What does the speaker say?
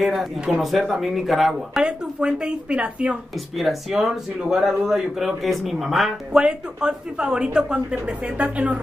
Y conocer también Nicaragua. ¿Cuál es tu fuente de inspiración? Inspiración, sin lugar a duda, yo creo que es mi mamá. ¿Cuál es tu outfit favorito cuando te presentas en los